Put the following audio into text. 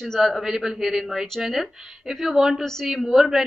Are available here in my channel. If you want to see more brand